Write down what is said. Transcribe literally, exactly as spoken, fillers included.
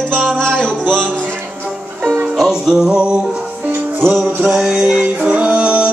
Waar hij op wacht, als de hoop verdreven.